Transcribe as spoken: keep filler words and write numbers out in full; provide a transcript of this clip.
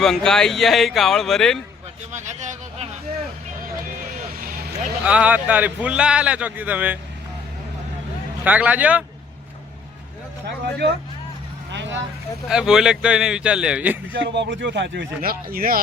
બંકા આવી ગયા હે કાવળ ભરીને. હા હા, તારી ફૂલ ના આલ્યા ચોકી તમે. થાક લાગ્યો? થાક લાગ્યો? એ બોલે તો એને વિચાર લેવી. બિચારો બાપડો ચેવો થાચ્યો છે.